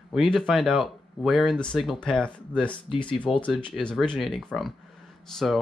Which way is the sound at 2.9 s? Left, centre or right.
Left.